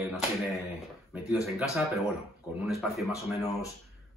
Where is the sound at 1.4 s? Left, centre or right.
Centre.